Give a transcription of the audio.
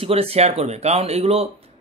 করে শেয়ার করবে, কারণ এগুলো।